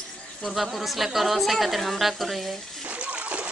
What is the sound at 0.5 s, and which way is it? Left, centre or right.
A woman's voice, centre.